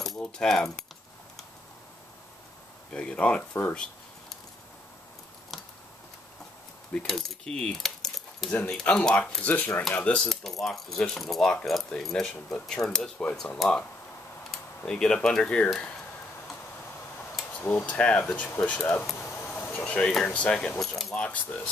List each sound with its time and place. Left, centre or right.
0.2 s speech: centre
2.9 s speech: centre
3.7 s a sound: centre
5.5 s a sound: centre
7.1 s speech: centre
9.4 s speech: centre
10.3 s coin: centre
11.6 s speech: centre
14.9 s speech: centre
17.6 s speech: left
19.2 s a sound: left
20.0 s speech: centre